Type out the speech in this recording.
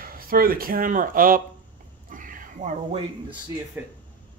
Throw the camera up while we're waiting to see if it